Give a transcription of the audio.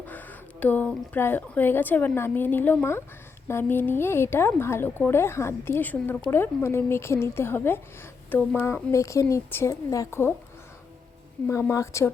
তো প্রায় হয়ে গেছে, এবার নামিয়ে নিল মা। নামিয়ে নিয়ে এটা ভালো করে হাত দিয়ে সুন্দর করে মানে মেখে নিতে হবে। তো মা মেখে নিচ্ছে, দেখো মা মাখছে।